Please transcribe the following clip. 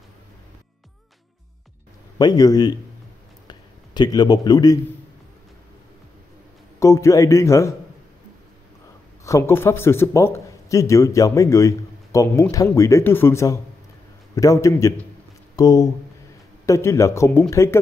Mấy người thiệt là một lũ điên. Cô chửi ai điên hả? Không có pháp sư support, chỉ dựa vào mấy người còn muốn thắng quỷ đế tứ phương sao? Rau chân vịt, cô, ta chỉ là không muốn thấy các.